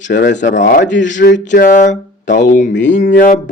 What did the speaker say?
Через радість життя та уміння.